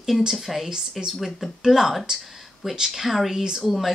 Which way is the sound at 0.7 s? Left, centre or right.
Right.